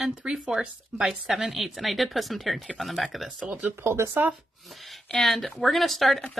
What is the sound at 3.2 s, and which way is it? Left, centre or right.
Speech, right.